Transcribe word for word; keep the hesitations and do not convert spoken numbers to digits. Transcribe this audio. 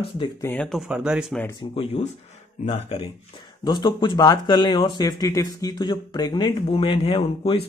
दिखते हैं तो फर्दर इस मेडिसिन को यूज ना करें। दोस्तों कुछ बात कर लें और सेफ्टी टिप्स की, तो जो प्रेग्नेंट वुमेन है उनको इस